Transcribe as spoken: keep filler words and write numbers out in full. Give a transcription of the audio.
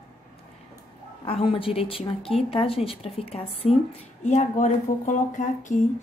Arruma direitinho aqui, tá, gente? Pra ficar assim. E agora, eu vou colocar aqui.